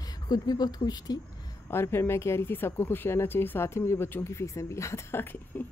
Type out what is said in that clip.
ख़ुद भी बहुत खुश थी और फिर मैं कह रही थी सबको खुश रहना चाहिए, साथ ही मुझे बच्चों की फ़ीसें भी याद आ गई।